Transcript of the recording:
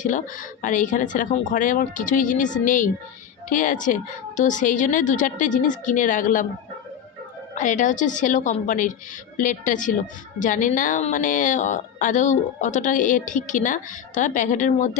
ছিল। আর এইখানে সেরকম ঘরে আমার কিছুই জিনিস নেই, ঠিক আছে? তো সেই জন্যে দু চারটে জিনিস কিনে রাখলাম। আর এটা হচ্ছে সেলো কোম্পানির প্লেটটা ছিল, জানি না মানে আদৌ অতটা ঠিক কি না, তবে প্যাকেটের মধ্যে।